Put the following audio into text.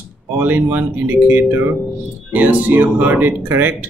All-in-one indicator. Yes, you heard it correct.